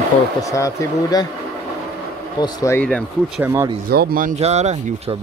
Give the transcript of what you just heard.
Koliko sati bude. Posle idem kuće, mali zob manđara, juče.